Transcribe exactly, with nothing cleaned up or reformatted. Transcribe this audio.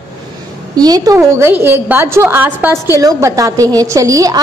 ये तो हो गई एक बात जो आसपास के लोग बताते हैं। चलिए।